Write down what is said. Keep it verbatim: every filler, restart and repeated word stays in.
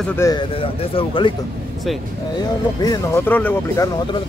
Esos de, de, de esos eucaliptos. Sí. Ellos lo piden, nosotros le voy a aplicar, nosotros.